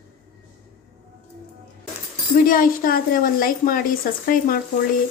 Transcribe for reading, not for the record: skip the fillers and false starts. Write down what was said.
Video ಇಷ್ಟ ಆದರೆ ಒಂದು ಲೈಕ್ ಮಾಡಿ, ಸಬ್ಸ್ಕ್ರೈಬ್ ಮಾಡ್ಕೊಳ್ಳಿ.